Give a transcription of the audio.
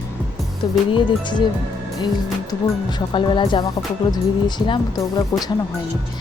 তো বেরিয়ে দেখছি যে এই দুপুর সকালবেলা জামা কাপড়গুলো ধুয়ে দিয়েছিলাম, তো ওগুলো গোছানো হয়নি।